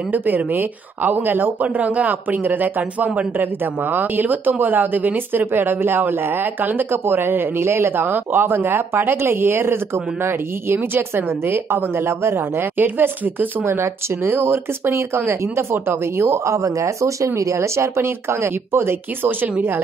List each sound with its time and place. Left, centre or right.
0.1 s speech: right
7.6 s speech: right
12.7 s speech: right
13.7 s speech: right
14.2 s speech: right
15.7 s speech: right